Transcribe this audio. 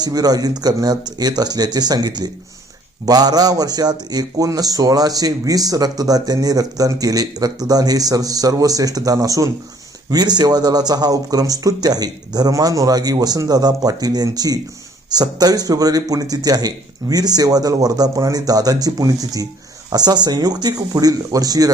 शिबिर आयोजित करण्यात येत असल्याचे सांगितले. 12 वर्षात एकूण 1620 रक्तदात्यांनी रक्तदान केले. रक्तदान हे सर्वश्रेष्ठ दान असून वीर सेवादलाचा हा उपक्रम स्तुत्य आहे. धर्मानुरागी वसंतदादा पाटील यांची 27 फेब्रुवारी पुण्यतिथी आहे. वीर सेवादल वर्धापन आणि दादांची पुण्यतिथी असा संयुक्तिक पुढील वर्षी.